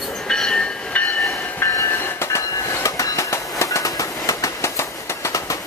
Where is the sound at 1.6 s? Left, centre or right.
Left.